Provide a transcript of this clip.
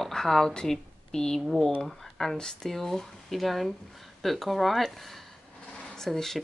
How to be warm and still, you know, look alright. So this should